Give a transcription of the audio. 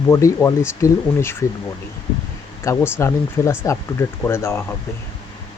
Body all steel, 19 feet body. কাগজ running fail আছে, up to date করে দেওয়া হবে।